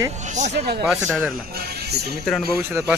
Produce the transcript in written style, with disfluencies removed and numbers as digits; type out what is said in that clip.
65,000ला. ठीक आहे मित्रांनो, बघू शकता.